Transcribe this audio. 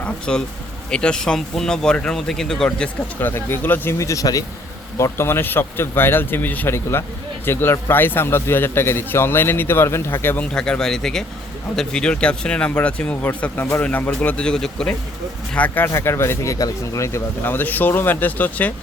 আঁচল, এটা সম্পূর্ণ বডিটার মধ্যে কিন্তু গর্জিয়াস কাজ করা থাকবে। এগুলো জিমিচু শাড়ি, বর্তমানে সবচেয়ে ভাইরাল জিমিচু শাড়িগুলো, যেগুলোর প্রাইস আমরা 2000 টাকা দিচ্ছি। অনলাইনে নিতে পারবেন ঢাকা এবং ঢাকার বাইরে থেকে। আমাদের ভিডিওর ক্যাপশনে নাম্বার আছে এবং হোয়াটসঅ্যাপ নাম্বার, ওই নাম্বারগুলোতে যোগাযোগ করে ঢাকার বাইরে থেকে কালেকশনগুলো নিতে পারবেন। আমাদের শোরুম অ্যাড্রেসটা হচ্ছে